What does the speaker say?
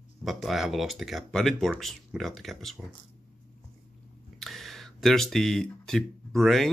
But I have lost the cap, but it works without the cap as well. There's the Tibrain.